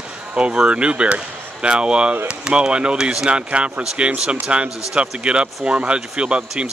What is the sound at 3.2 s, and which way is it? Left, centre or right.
Speech, right.